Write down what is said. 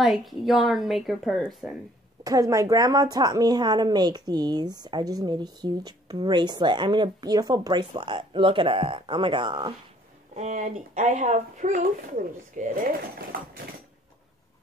Like yarn maker person. Because my grandma taught me how to make these. I just made a huge bracelet. I made a beautiful bracelet. Look at it. Oh my god. And I have proof. Let me just get it.